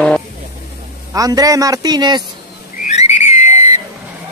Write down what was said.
André Martínez.